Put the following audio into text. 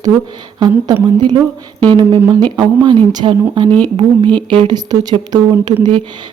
అంతమందిలో నేను మిమ్మల్ని అవమానించాను అని భూమి ఏడుస్తూ చెప్తూ ఉంటుంది.